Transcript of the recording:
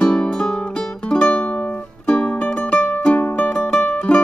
(no speech)